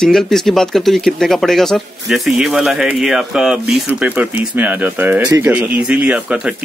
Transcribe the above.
Single piece की बात करें तो ये कितने का पड़ेगा सर? जैसे ये वाला है, ये आपका 20 रुपए पर पीस में आ जाता है। ठीक है सर। इजीली आपका 30।